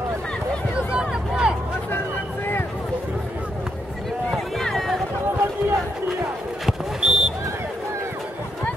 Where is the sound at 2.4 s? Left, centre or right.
Left.